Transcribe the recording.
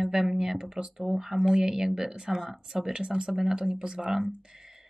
we mnie po prostu hamuje i jakby sama sobie, czy sam sobie na to nie pozwalam.